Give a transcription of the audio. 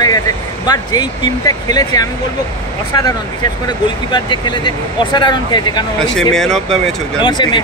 হয়ে গেছে। বাট যেই টিমটা খেলেছে আমি বলবো অসাধারণ, বিশেষ করে গোলকিপার যে খেলেছে অসাধারণ খেলেছে, কারণ সে man of the match হয়েছে। সে।